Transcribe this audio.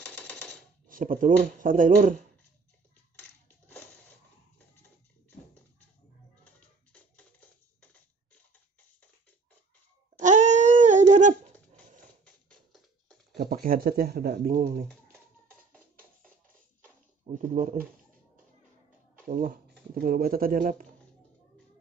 Siapa tuh lur? Santai lur. Ini hadap. Gak pakai headset ya, rada bingung nih. Oh, itu di luar. Ya Allah, itu loba eta tadi handap.